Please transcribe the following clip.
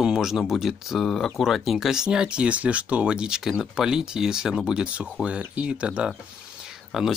Можно будет аккуратненько снять, если что, водичкой полить, если оно будет сухое, и тогда оно